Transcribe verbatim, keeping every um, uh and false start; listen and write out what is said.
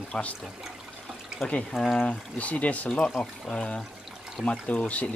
Faster. Okay, uh, you see there's a lot of uh, tomato seedling.